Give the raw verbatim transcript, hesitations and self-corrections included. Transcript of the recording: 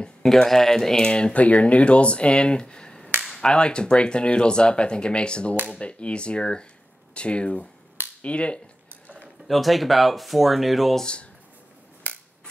Go ahead and put your noodles in. I like to break the noodles up. I think it makes it a little bit easier to eat it. It'll take about four noodles.